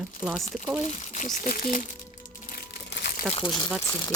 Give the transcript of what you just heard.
Пластиковий ось такий. Також 29.